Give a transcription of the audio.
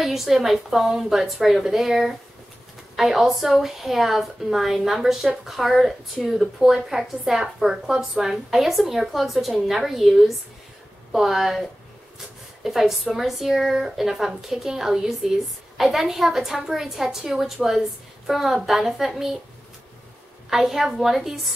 I usually have my phone, but it's right over there. I also have my membership card to the pool I practice at for Club Swim. I have some earplugs, which I never use, but if I have swimmer's ear and if I'm kicking, I'll use these. I then have a temporary tattoo, which was from a benefit meet. I have one of these